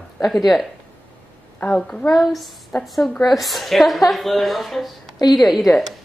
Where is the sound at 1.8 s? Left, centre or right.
Left.